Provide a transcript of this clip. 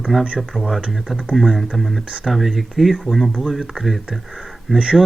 Виконавчого провадження та документами, на підставі яких воно було відкрите, на що